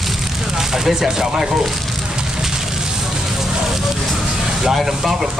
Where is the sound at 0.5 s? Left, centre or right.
Centre.